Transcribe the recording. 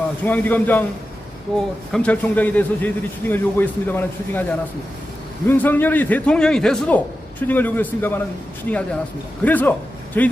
중앙지검장 또 검찰총장에 대해서 저희들이 추징을 요구했습니다만 추징하지 않았습니다. 윤석열이 대통령이 돼서도 추징을 요구했습니다만 추징하지 않았습니다. 그래서 저희들.